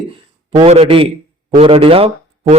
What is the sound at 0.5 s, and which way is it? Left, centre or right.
A man's voice, right.